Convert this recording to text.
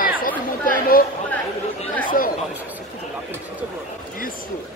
Sobe montando. Atenção. Isso.